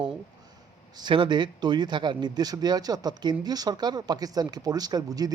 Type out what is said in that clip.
সেনাদের তৈরি থাকার নির্দেশ দেওয়া হয়েছে। অর্থাৎ কেন্দ্রীয় সরকার পাকিস্তানকে পরিষ্কার বুঝিয়ে।